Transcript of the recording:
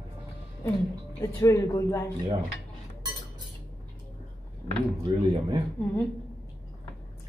It's really good, guys. Yeah. Really yummy.